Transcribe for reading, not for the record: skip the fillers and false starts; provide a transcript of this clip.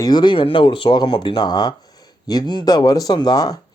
இதுலேயும் என்ன ஒரு சோகம் அப்படின்னா, இந்த வருஷம்தான்.